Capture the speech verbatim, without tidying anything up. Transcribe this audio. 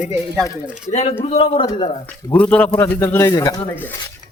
এটা হলো গুরুতর অপরাধী তারা। গুরুতর অপরাধীদের জন্য এই জায়গা।